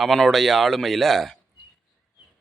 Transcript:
அவனுடைய ஆளுமையில்.